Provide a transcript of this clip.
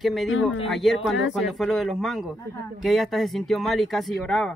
Que me dijo ayer cuando fue lo de los mangos, que ella hasta se sintió mal y casi lloraba.